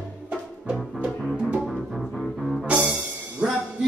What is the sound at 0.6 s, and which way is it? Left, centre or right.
Music, centre.